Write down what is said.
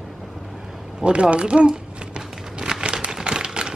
Odozgo.